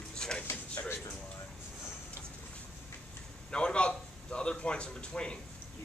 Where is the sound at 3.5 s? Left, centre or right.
Centre.